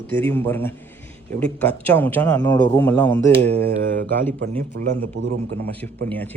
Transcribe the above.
தெரியும் பாருங்கள் எப்படி கச்சா முச்சான அண்ணனோட ரூம் எல்லாம் வந்து காலி பண்ணி ஃபுல்லாக இந்த புது ரூமுக்கு நம்ம ஷிஃப்ட் பண்ணியாச்சு.